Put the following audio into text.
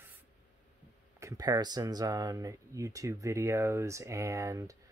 Comparisons on YouTube videos and